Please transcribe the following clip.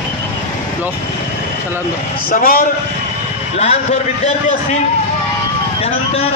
Low चला. समोर लहान थोर विद्यार्थी असतील, त्यानंतर.